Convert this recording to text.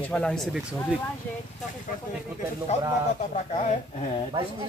Gente vai lá receber com o seu Rodrigo. Pra cá, é? É.